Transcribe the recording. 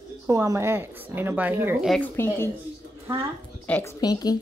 Who I'ma ask? Ain't nobody here. Ask Pinky. Huh? Ask Pinky.